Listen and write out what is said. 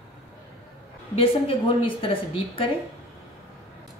बेसन के घोल में इस तरह से डीप करें।